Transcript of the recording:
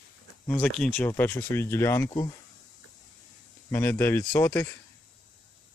Ну, закінчив першу свою ділянку. У мене 9 сотих.